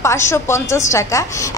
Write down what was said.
550 টাকা।